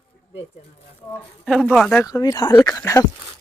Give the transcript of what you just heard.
বাঁধাকপির হাল খারাপ।